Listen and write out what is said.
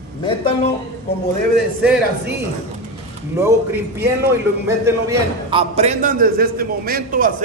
Métanlo como debe de ser, así. Luego crimpienlo y luego métenlo bien. Aprendan desde este momento a hacer.